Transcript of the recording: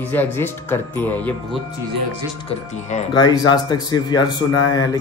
चीजें एग्जिस्ट करती हैं, ये बहुत चीजें एग्जिस्ट करती हैं। गाइस आज तक सिर्फ यार सुना है।